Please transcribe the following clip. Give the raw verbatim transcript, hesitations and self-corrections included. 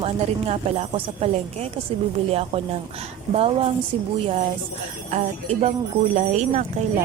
Na rin nga pala ako sa palengke kasi bibili ako ng bawang, sibuyas at ibang gulay na kailangan.